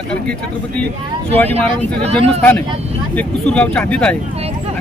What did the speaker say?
कारण की छत्रपती शिवाजी महाराजांचं जे जन्मस्थान आहे ते कुसूर गावच्या हद्दीत आहे.